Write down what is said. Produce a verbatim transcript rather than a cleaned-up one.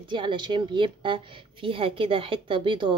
دي علشان بيبقى فيها كده حتة بيضة.